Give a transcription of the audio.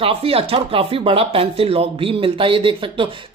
काफी अच्छा और काफी बड़ा पेंसिल लॉक भी मिलता है, ये देख सकते हो।